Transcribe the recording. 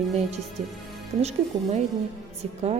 Нечисті. Книжки кумедні, цікаві.